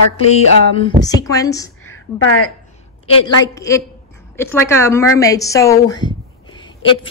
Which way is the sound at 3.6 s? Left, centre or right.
Centre.